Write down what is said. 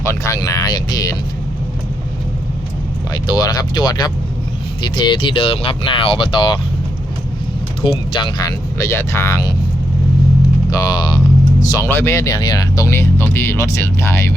ค่อนข้างหนาอย่างที่เห็น ปล่อยตัวแล้วครับจวดครับ ที่เทที่เดิมครับหน้าอบต ทุ่งจังหันระยะทาง ก็ 200 เมตรเนี่ยนะตรงนี้ตรงที่รถเสียสมชาย